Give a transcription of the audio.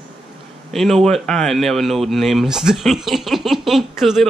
You know what? I never know the name of this thing. Because they